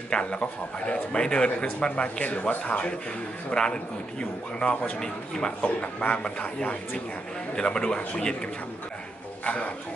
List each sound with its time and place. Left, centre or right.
0.1 s a man's voice: centre
5.6 s a man's voice: left